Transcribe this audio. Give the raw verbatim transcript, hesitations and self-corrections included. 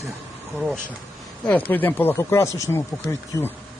Хороша. Зараз пройдемо по лакокрасочному покриттю.